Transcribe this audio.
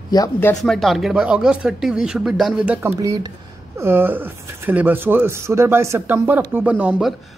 Yeah, that's my target. By August 30, we should be done with the complete syllabus. So that by September, October, November,